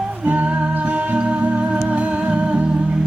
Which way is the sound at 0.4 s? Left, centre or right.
Right.